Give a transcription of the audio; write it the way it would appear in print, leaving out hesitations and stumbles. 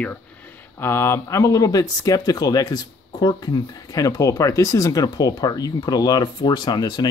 Here. I'm a little bit skeptical of that because cork can kind of pull apart. This isn't going to pull apart. You can put a lot of force on this, and I